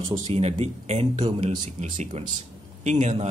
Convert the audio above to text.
Also seen at the N terminal signal sequence. ഇങ്ങനെ.